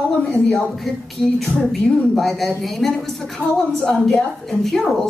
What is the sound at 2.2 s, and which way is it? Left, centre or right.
A man's voice, centre.